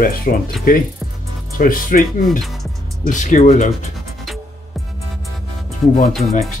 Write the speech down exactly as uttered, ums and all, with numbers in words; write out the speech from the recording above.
Restaurant, okay? So I straightened the skewers out. Let's move on to the next.